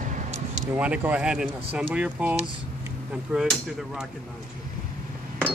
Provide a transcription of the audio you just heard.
You want to go ahead and assemble your poles and put it through the rocket launcher.